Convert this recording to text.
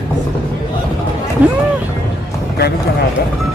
Gano'n siya haba?